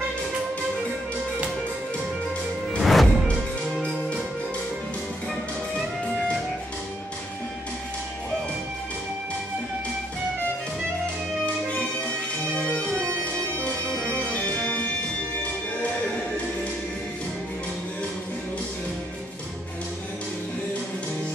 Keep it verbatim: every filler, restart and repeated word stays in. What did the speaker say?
(no speech)